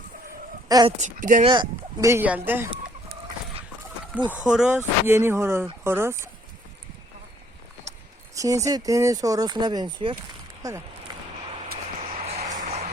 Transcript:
Evet, bir tane bey geldi. Bu horoz yeni horoz. Cinsi deniz horozuna benziyor. Böyle.